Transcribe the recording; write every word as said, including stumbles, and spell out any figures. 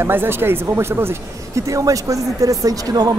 Mas acho que é isso, eu vou mostrar pra vocês que tem umas coisas interessantes que normalmente